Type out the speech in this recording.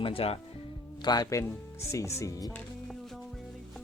มันจะ กลายเป็น4สี